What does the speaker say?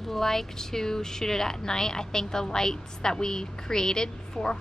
Like to shoot it at night. I think the lights that we created for